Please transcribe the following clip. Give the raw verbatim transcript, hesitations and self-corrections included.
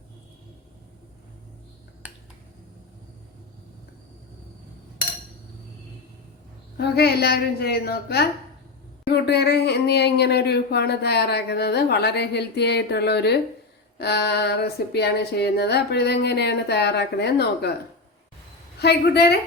Okay, എല്ലാവരും ചെയ്ത് നോക്കുക. കൂട്ടുകാരെ, ഇന്ന് ഞാൻ ഇങ്ങനെ ഒരു വിഭവമാണ് തയ്യാറാക്കുന്നത്. വളരെ ഹെൽത്തി ആയിട്ടുള്ള ഒരു റെസിപ്പിയാണ് ചെയ്യുന്നത്. അപ്പോൾ ഇതെങ്ങനെയാണ് തയ്യാറാക്കണതെന്ന് നോക്കുക. ഹായ് കൂട്ടുകാരെ.